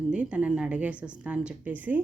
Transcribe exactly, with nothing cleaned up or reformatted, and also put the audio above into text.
తనని అడిగేసి వస్తా అని చెప్పేసి.